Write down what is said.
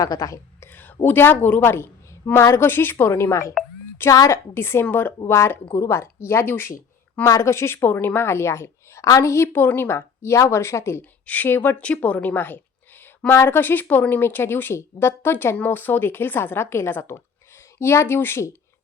स्वागत आहे. उद्या गुरुवारी मार्गशीर्ष पौर्णिमा आहे. 4 डिसेंबर वार गुरुवार या दिवशी मार्गशीर्ष पौर्णिमा आली आहे आणि ही पौर्णिमा या वर्षातील शेवटची पौर्णिमा आहे. मार्गशीर्ष पौर्णिमेच्या दिवशी दत्त जन्मोत्सव देखील साजरा केला जातो. या दिवशी.